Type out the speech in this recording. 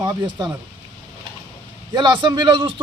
మాఫీ చేస్తున్నారు. ఇలా అసెంబ్లీలో చూస్తూ.